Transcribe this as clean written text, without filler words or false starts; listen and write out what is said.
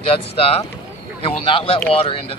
Dead stop. It will not let water into